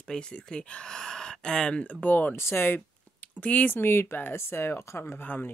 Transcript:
Basically born. So these mood bears, so I can't remember how many.